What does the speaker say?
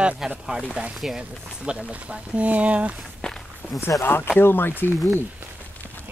Had a party back here, and this is what it looks like. Yeah. And said, "I'll kill my TV."